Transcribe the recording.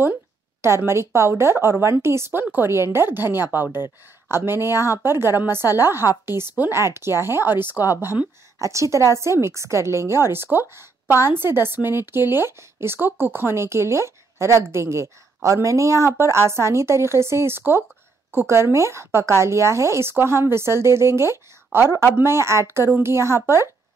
Turmeric powder और 1 teaspoon coriander धनिया powder. अब मैंने यहाँ पर गरम मसाला half teaspoon add किया है और इसको अब हम अच्छी तरह से मिक्स कर लेंगे और इसको 5 से 10 मिनट के लिए इसको कुक होने के लिए रख देंगे। और मैंने यहाँ पर आसानी तरीके से इसको कुकर में पका लिया है। इसको हम विसल दे देंगे। और अब मैं ऐड करूँगी यहाँ पर।